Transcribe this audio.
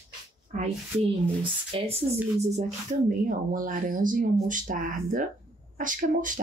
Aí temos essas lisas aqui também, ó, uma laranja e uma mostarda. Acho que é mostarda.